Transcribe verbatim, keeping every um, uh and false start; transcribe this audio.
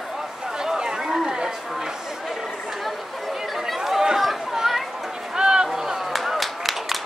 Ooh, that's pretty.